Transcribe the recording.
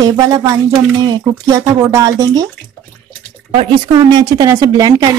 सेब वाला पानी जो हमने कुक किया था वो डाल देंगे और इसको हमने अच्छी तरह से ब्लेंड कर।